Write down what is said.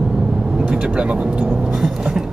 Und bitte bleiben wir beim Du.